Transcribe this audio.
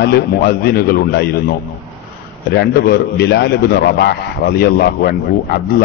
4 മുഅദ്ദിനുകൾ ഉണ്ടായിരുന്നു. രണ്ടുപേർ ബിലാൽ ഇബ്നു റബാഹ് റളിയല്ലാഹു അൻഹു, അബ്ദുല്ലാ